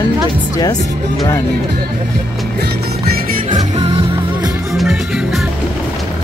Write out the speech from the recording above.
It's just run.